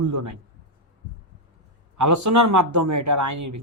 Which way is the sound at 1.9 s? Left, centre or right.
Right.